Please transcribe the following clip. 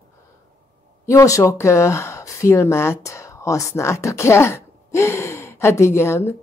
Jó sok filmet használtak el. Hát igen.